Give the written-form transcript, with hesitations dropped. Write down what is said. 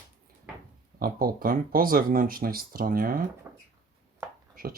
A potem po zewnętrznej stronie.